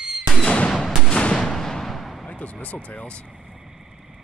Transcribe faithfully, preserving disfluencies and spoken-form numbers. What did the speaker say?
I like those missile tails.